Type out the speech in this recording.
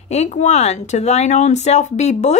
Ink 1, To Thine Own Self Be Blue.